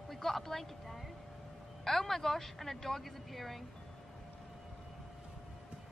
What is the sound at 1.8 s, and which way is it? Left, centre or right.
Speech, centre.